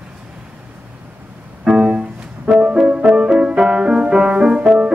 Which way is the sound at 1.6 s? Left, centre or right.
Right.